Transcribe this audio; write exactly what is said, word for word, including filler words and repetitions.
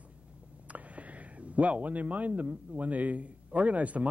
Well, when they mined the, when they organized the